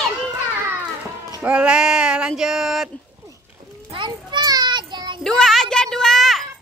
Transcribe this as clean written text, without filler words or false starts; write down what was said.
Boleh, lanjut. Dua aja, dua.